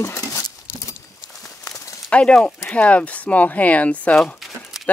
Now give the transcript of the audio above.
I don't have small hands, so